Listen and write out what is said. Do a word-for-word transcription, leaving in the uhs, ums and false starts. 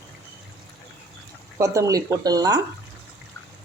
கொத்தமல்லி போட்டுடலாம்.